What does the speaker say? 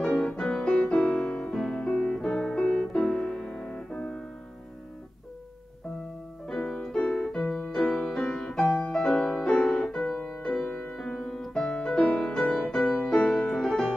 (no speech)